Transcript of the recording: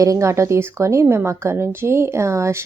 Sharing auto తీసుకొని మేము అక్కడ నుంచి.